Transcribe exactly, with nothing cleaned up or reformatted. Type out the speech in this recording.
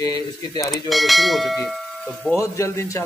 इसकी तैयारी जो है वो शुरू हो चुकी है। तो बहुत जल्द इंशाअल्लाह।